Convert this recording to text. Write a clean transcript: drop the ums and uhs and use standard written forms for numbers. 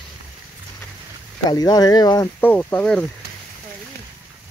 Calidad de Eva, todo está verde. Sí.